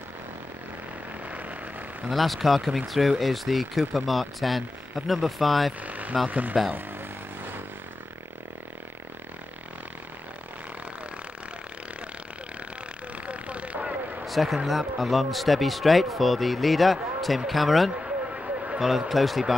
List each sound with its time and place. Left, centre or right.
2.0 s speech: centre
5.9 s vehicle: right
6.2 s speech: right
13.3 s vehicle: right
14.2 s a sound: centre
14.7 s speech: centre
18.0 s a sound: right
18.8 s speech: centre